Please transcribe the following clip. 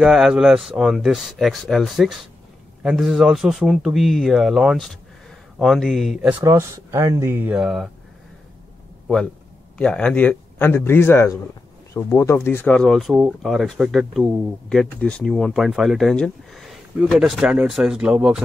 As well as on this XL6, and this is also soon to be launched on the S-Cross and the and the Brezza as well. So both of these cars also are expected to get this new 1.5 liter engine. You get a standard size glove box.